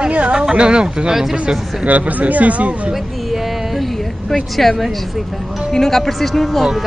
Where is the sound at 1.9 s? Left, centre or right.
Right.